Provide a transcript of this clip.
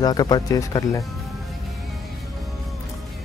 जाकर परचेज़ कर लें।